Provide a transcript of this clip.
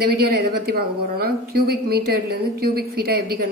இந்த வீடியோவில் எதை பற்றி பார்க்க போகிறோம்னா, கியூபிக் மீட்டர்லேருந்து கியூபிக் ஃபீட்டாக எப்படி